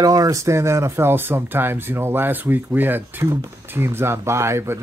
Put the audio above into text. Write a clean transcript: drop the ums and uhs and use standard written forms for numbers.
I don't understand the NFL sometimes. You know, last week we had two teams on bye, but